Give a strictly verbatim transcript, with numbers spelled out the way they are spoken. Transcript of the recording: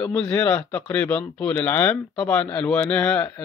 مزهرة تقريبا طول العام. طبعا ألوانها.